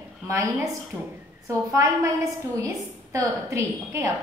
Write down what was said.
Minus 2. So 5 minus 2 is 3. Okay.